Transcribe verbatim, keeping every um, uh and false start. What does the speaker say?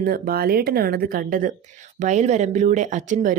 ബാലേട്ടനാണത് കണ്ടത്. വയൽവരമ്പിലൂടെ അച്ഛൻ.